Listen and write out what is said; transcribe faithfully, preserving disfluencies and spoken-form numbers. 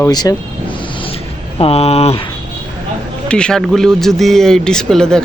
হয়েছে। টি শার্টগুলি যদি এই ডিসপ্লে।